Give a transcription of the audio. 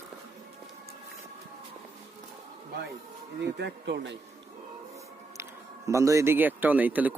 ভাই, এদিকে তো একটাও নাই। বান্দর, এদিকে একটাও নেই, তাহলে।